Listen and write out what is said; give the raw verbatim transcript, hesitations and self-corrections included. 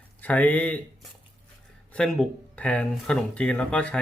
ใช้ เส้นบุกแทนขนมจีนแล้วก็ใช้